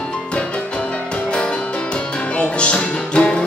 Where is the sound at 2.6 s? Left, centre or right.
Left.